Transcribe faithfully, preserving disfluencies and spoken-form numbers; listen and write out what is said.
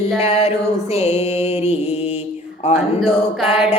ಸೇರಿ ಅಂದು ಕಡ.